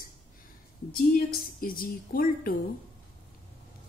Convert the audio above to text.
Gx is equal to.